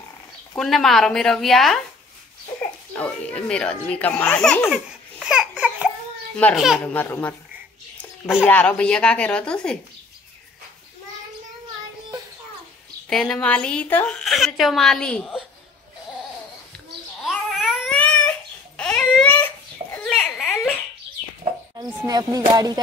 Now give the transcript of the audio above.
कौन ने मारो मेरा भैया? और मेरा आदमी का मारी। मरो मरो मरो मरो। भैया आ रहा, भैया का कह रहा तू से? तेने माली तो चो माली। ने अपनी गाड़ी का।